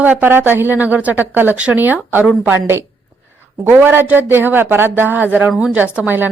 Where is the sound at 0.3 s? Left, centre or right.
Right.